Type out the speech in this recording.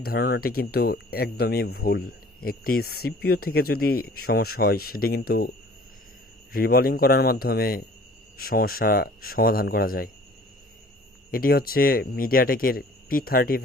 ধারণাটি কিন্তু একদমই ভুল। একটি সিপিইউ থেকে যদি সমস্যা হয়, সেটি কিন্তু রিবলিং করার মাধ্যমে সমস্যা সমাধান করা যায়। এটি হচ্ছে মিডিয়াটেকের P35।